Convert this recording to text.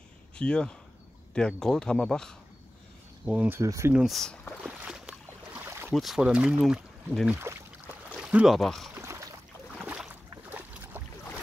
Hier der Goldhammerbach und wir befinden uns kurz vor der Mündung in den Hüllerbach.